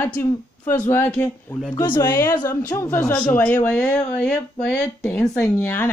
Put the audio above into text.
Wathi umfazi wakhe, because wayeyazi, I'm sure umfazi wakhe wayedensa nyhani.